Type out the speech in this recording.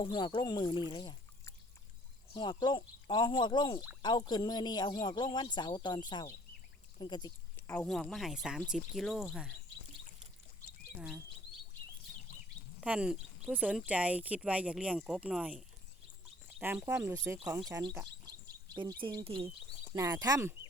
หวกลงมือนี่เลยค่ะ หวกลงอ๋อหวกลง เอาขึ้นมือนี่เอาหวกลงวันเสาร์ตอนเช้า เพิ่นก็จะเอาหวกมาให้30 กิโลค่ะ ท่านผู้สนใจคิดว่าอยากเลี้ยงกบหน่อย ตามความรู้สึกของฉันก็ เป็นสิ่งที่น่าทำ